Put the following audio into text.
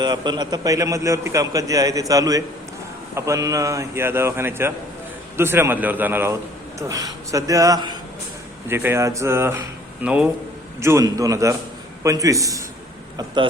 आपण आता पहिल्या मजल्यावरती कामकाज जे आहे ते चालू आहे. आपण या दवाखान्याच्या दुसऱ्या मजल्यावर जाणार आहोत. तर सध्या जे काही आज 9 जून 2025 आत्ता.